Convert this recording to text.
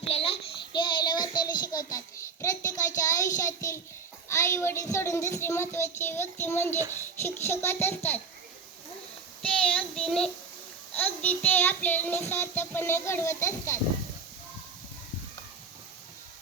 आपल्याला लिहायला वाचायला शिकवतात. प्रत्येकाच्या आयुष्यातील आई वडील सोडून दुसरी महत्त्वाची व्यक्ती म्हणजे शिक्षकच असतात. ते अगदी ते आपल्याला निस्वार्थपणे घडवत असतात.